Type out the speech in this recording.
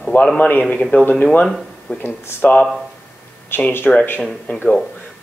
A lot of money and we can build a new one, we can stop, change direction, and go.